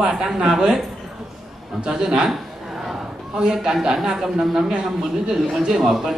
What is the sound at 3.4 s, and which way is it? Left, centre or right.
A man's voice, centre.